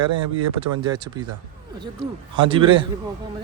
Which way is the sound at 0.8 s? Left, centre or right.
Centre.